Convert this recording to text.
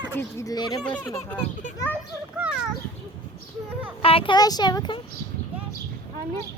Çizgilere basma ha. Gel Furkan. Arkadaşlar bakın. Anne.